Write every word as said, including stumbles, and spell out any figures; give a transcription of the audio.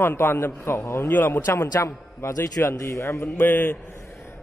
Hoàn toàn nhập khẩu hầu như là một trăm phần trăm. Và dây chuyền thì em vẫn bê.